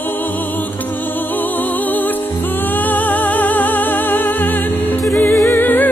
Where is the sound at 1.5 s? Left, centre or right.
Left.